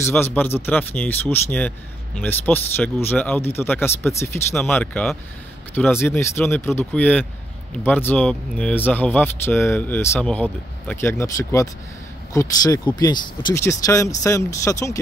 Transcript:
Z Was bardzo trafnie i słusznie spostrzegł, że Audi to taka specyficzna marka, która z jednej strony produkuje bardzo zachowawcze samochody, takie jak na przykład Q3, Q5. Oczywiście z całym szacunkiem.